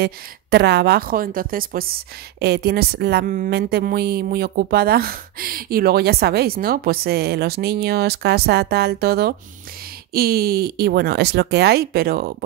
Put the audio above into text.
Trabajo, entonces pues tienes la mente muy, muy ocupada y luego ya sabéis, ¿no? Pues los niños, casa, tal, todo. Y bueno, es lo que hay, pero